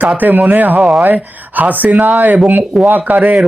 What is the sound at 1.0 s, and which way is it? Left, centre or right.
Speech, right.